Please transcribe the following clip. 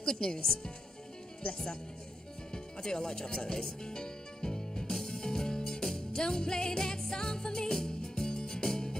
Good news. Bless her. I do, I like jobs like this. Don't play that song for me.